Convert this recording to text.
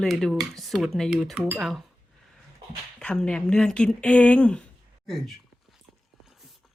เลยดูสูตรใน YouTube เอา ทำแหนมเนืองกินเอง Package.